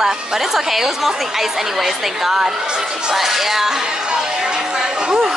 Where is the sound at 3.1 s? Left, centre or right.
Centre; by 5.3 s right.